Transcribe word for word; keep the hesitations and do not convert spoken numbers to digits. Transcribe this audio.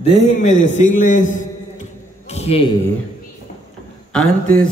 Déjenme decirles que antes